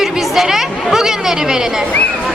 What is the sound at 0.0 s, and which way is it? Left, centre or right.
Speech, centre.